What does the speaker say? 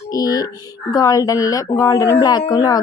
ഈ ഗോൾഡനും ബ്ലാക്കും.